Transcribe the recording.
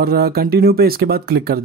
और कंटिन्यू पे इसके बाद क्लिक कर।